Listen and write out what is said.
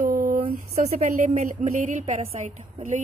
तो सबसे पहले मलेरियल पैरासाइट, मतलब।